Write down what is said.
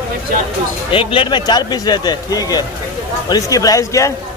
एक प्लेट में 4 पीस रहते हैं, ठीक है। और इसकी प्राइस क्या है?